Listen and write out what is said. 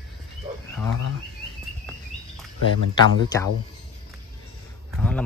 Đó. Về mình trồng vô chậu. Đó là.